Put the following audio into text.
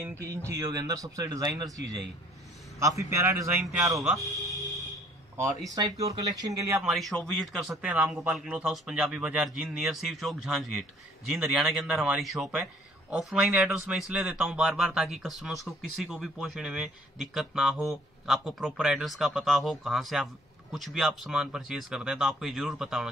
इनकी इन चीज़ों के अंदर सबसे डिजाइनर चीज़ है ये, काफ़ी प्यारा डिजाइन तैयार होगा। और इस टाइप की और कलेक्शन के लिए आप हमारी शॉप विजिट कर सकते हैं, रामगोपाल क्लोथ हाउस, पंजाबी बाजार, जींद, नियर शिव चौक, झांझ गेट, जींद हरियाणा के अंदर हमारी शॉप है। ऑफलाइन एड्रेस मैं इसलिए देता हूँ बार बार ताकि कस्टमर्स को किसी को भी पहुंचने में दिक्कत ना हो, आपको प्रॉपर एड्रेस का पता हो, कहाँ से आप कुछ भी आप सामान परचेज करते हैं तो आपको ये जरूर पता होना।